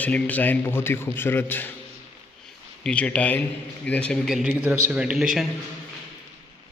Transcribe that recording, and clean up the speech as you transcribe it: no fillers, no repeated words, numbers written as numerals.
Ceiling design बहुत ही खूबसूरत, नीचे टाइल, इधर से भी गैलरी की तरफ से वेंटिलेशन।